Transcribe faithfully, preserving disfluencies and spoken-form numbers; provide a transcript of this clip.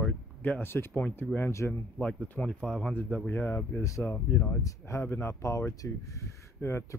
Get a six point two engine like the twenty-five hundred that we have is, uh, you know, it's have enough power to, uh, to